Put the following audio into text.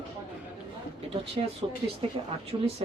এটা হচ্ছে 36 থেকে 48।